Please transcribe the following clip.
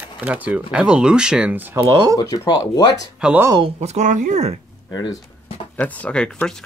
But not two. Evolutions. Hello? But you probably what? Hello? What's going on here? There it is. That's okay. First.